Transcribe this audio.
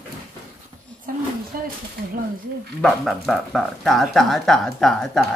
Ba ba ba ba ta ta ta ta ta.